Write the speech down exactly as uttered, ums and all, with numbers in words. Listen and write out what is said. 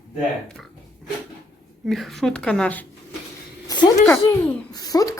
Де? Міх, шутка наш. Шутка? Лежи. Шутка.